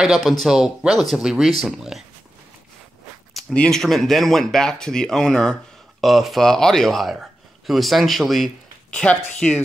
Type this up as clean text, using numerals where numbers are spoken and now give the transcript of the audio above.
Right up until relatively recently. The instrument then went back to the owner of Audio Hire, who essentially kept